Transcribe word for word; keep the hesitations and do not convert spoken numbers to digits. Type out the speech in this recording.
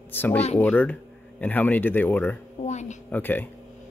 Somebody One. ordered? And how many did they order? One. Okay.